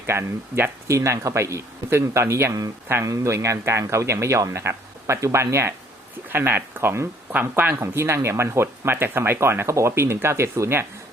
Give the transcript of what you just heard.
การยัดที่นั่งเข้าไปอีก ซึ่งตอนนี้ยังทางหน่วยงานกลางเขายังไม่ยอมนะครับ ปัจจุบันเนี่ย ขนาดของความกว้างของที่นั่งเนี่ยมันหดมาจากสมัยก่อนนะเขาบอกว่าปี 1970 เนี่ย